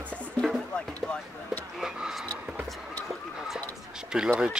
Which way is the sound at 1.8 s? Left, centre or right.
Centre.